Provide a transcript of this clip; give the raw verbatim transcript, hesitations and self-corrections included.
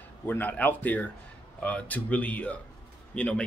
We're not out there uh, to really, uh, you know, make